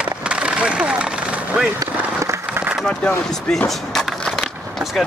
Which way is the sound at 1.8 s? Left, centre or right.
Right.